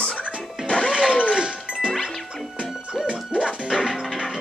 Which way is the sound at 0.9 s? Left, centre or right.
Right.